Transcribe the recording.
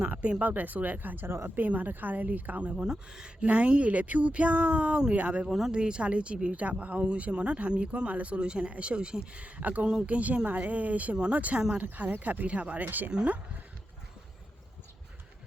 အပင်ပေါက်တယ်ဆိုတဲ့အခါကျတော့အပင်မှာတခါတည်းလေးကောင်းတယ်ပေါ့နော်။လမ်းကြီးတွေလည်းဖြူဖြောင်းနေတာပဲပေါ့နော်။ဒီချာလေးကြည့်ပေးကြပါအောင်ရှင်ပေါ့နော်။ဒါမြေခွက်မှာလည်းဆိုလို့ရှိရင်လည်းအရှုပ်ရှင်းအကုန်လုံးကင်းရှင်းပါတယ်ရှင်ပေါ့နော်။ခြံမှာတခါတည်းခတ်ပေးထားပါတယ်ရှင်နော်။